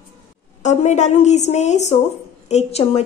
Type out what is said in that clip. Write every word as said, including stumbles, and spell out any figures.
अब मैं डालूंगी इसमें सौंफ एक चम्मच।